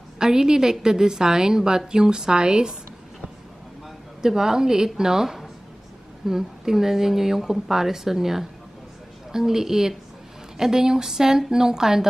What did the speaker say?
I really like the design, but yung size, diba? Ang liit, no? Tingnan niyo yung comparison niya. Ang liit. And then, yung scent nung candle.